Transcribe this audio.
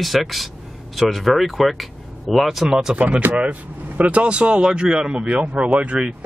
So it's very quick, lots and lots of fun to drive, but it's also a luxury automobile, or a luxury